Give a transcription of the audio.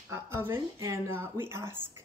oven, and we ask.